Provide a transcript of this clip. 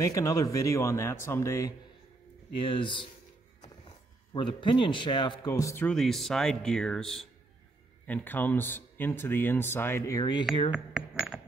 Make another video on that someday, is where the pinion shaft goes through these side gears and comes into the inside area here.